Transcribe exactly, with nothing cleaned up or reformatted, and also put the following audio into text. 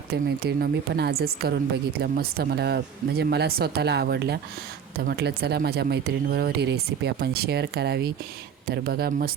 ते मैत्रिणी, मी पण आजच करून बघितलं. मस्त मला, म्हणजे मला स्वतःला आवडल्या. तर म्हटलं चला, माझ्या मैत्रिणीबरोबर ही रेसिपी आपण शेअर करावी. तर बघा, मस्त.